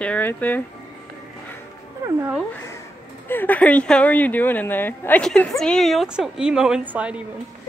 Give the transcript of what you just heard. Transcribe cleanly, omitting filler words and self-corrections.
Chair right there. I don't know. How are you doing in there? I can see you. You look so emo inside even.